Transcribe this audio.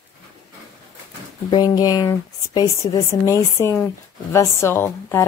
Bringing space to this amazing vessel that